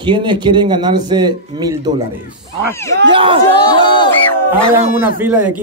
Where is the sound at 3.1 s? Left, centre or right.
Centre.